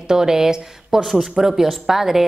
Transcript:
Por sus propios padres.